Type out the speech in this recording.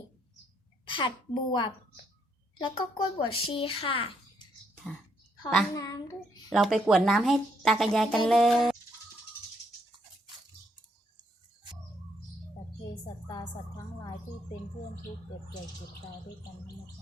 ผัดบวบ แล้วก็กล้วยบวชชีค่ะ ค่ะ พร้อมน้ำด้วย เราไปกวดน้ำให้ตากับยายกันเลย สัพเพสัตตาสัตว์ทั้งหลายที่เป็นเพื่อนทุกข์เกิดแก่เจ็บตายด้วยกันทั้งหมด